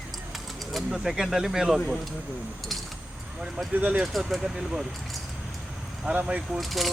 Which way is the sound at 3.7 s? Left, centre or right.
Right.